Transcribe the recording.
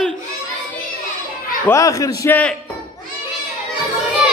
واخر شيء.